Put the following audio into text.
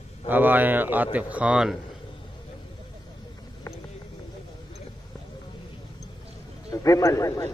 अब आए हैं आतिफ खान। विमल।